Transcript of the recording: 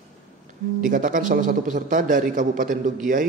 Dikatakan salah satu peserta dari Kabupaten Dogiai,